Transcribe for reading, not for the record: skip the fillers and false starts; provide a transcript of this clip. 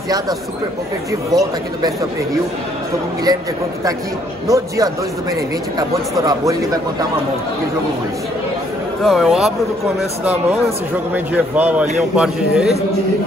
Rapaziada, Super Poker de volta aqui do BSOP Rio. Estou com o Guilherme Decon, que está aqui no dia 2 do Main Event, acabou de estourar a bolha, ele vai contar uma mão que ele jogou hoje. Então, eu abro do começo da mão, esse jogo medieval ali é um par de rei.